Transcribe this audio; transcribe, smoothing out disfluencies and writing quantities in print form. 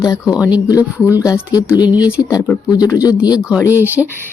দেখো অনেকগুলো ফুল গাছ থেকে তুলে নিয়েছি। তারপর পুজো টুজো দিয়ে ঘরে এসে